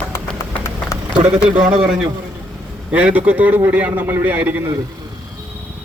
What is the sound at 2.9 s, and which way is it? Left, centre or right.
A man's voice, right.